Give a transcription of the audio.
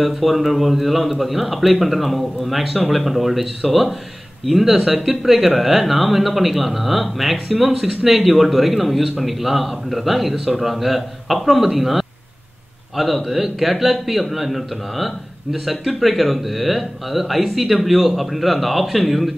400 volt இதெல்லாம் வந்து பார்த்தீங்கன்னா அப்ளை பண்ணுற நம்ம மேக்ஸிமம் அப்ளை பண்ணுற வோல்டேஜ். ஸோ இந்த சர்க்யூட் பிரேக்கரை நாம் என்ன பண்ணிக்கலாம்னா மேக்ஸிமம் 690 வோல்ட் வரைக்கும் நம்ம யூஸ் பண்ணிக்கலாம் அப்படின்றதான் இது சொல்கிறாங்க. அப்புறம் பார்த்தீங்கன்னா அதாவது கேட்லாக் பி அப்படின்னா என்ன அர்த்தம்னா இந்த சர்க்யூட் பிரேக்கர் வந்து அதாவது ICW அப்படின்ற அந்த ஆப்ஷன் இருந்துச்சு.